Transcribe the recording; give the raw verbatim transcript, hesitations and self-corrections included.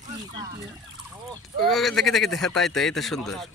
দেখে দেখে, তাই তো, এই তো সুন্দর।